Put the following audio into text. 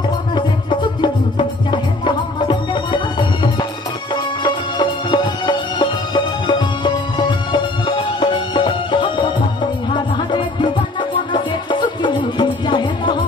मन से सुखी उठी चाहेला हमरे के मन से। हम तो बानी हराने दीवाना मन से सुखी उठी चाहेला।